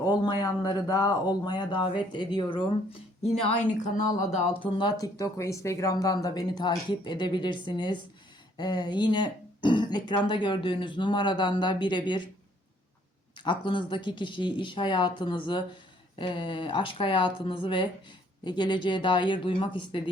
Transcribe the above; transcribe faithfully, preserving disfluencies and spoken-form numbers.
Olmayanları da olmaya davet ediyorum. Yine aynı kanal adı altında TikTok ve Instagram'dan da beni takip edebilirsiniz. Ee, yine ekranda gördüğünüz numaradan da birebir aklınızdaki kişiyi, iş hayatınızı, e, aşk hayatınızı ve geleceğe dair duymak istediğiniz